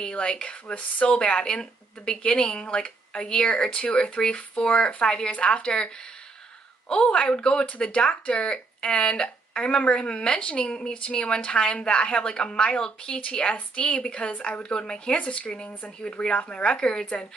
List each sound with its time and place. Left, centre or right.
0.0 s speech: left
6.9 s speech: left